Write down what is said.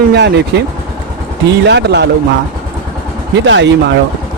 များအနေဖြင့်ဒီလတလလုံးမှာမေတ္တာရေးမှာတော့။